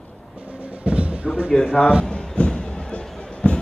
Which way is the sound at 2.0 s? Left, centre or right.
Left.